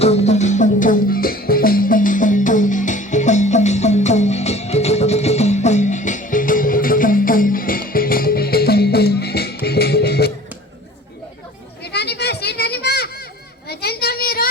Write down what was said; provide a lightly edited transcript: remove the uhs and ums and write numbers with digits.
શેઠાની બા, શેઠાની બા, ભજન તમે.